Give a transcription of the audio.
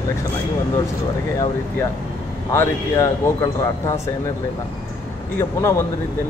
Election ಆಗಿ ಒಂದು ವರ್ಷದವರೆಗೆ ಯಾವ ರೀತಿಯ ಆ ರೀತಿಯ ಗೋಕಳ್ಳರ ಅಟ್ಟಹಾಸ ಏನಿರಲಿಲ್ಲ. ಈಗ ಪುನಃ ಒಂದು ರೀತಿಯಲ್ಲಿ.